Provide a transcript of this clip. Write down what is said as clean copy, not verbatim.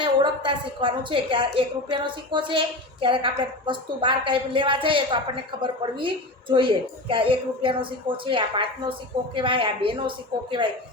ઓળખતા શીખવાનું છે કે આ 1 રૂપિયાનો સિક્કો છે. ક્યારેક આપણે વસ્તુ બહાર કાંઈ લેવા જઈએ તો આપણને ખબર પડવી જોઈએ કે આ 1 રૂપિયાનો સિક્કો છે, આ 5નો સિક્કો કહેવાય, આ 2નો સિક્કો કહેવાય.